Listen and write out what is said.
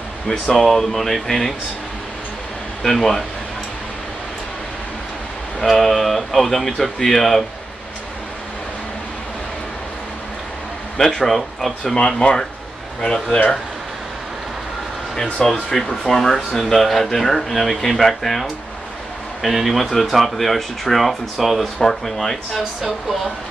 We saw all the Monet paintings. Then what? Oh, then we took the metro up to Montmartre, right up there, and saw the street performers and had dinner, and then we came back down. And then you went to the top of the Arc de Triomphe and saw the sparkling lights. That was so cool.